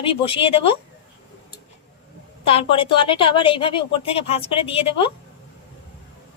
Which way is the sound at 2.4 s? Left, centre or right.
Centre.